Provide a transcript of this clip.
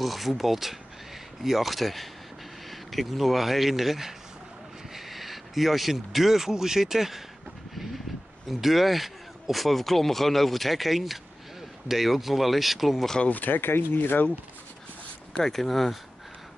Gevoetbald hierachter. Kan ik me nog wel herinneren. Hier had je een deur vroeger zitten. Een deur. Of we klommen gewoon over het hek heen. Dat deden we ook nog wel eens. Klommen we gewoon over het hek heen hier. Oh. Kijk, en